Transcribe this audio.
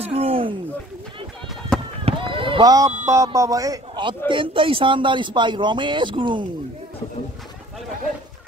गुरुङ, बाबा बाबा, ए अत्यन्तै शानदार स्पाइक रमेश गुरुङ।